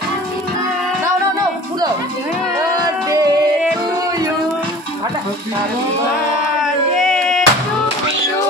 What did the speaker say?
নাও নাও নাও, ফুলো। Birthday to you. Happy birthday to you.